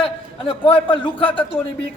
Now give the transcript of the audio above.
અને કોઈ પણ લુખા તત્વોની બીક.